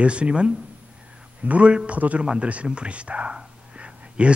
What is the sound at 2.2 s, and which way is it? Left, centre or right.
Speech, right.